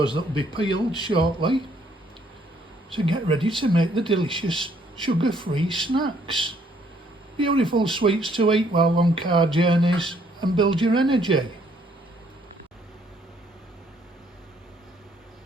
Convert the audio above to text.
That will be peeled shortly. So get ready to make the delicious sugar-free snacks. Beautiful sweets to eat while on car journeys and build your energy.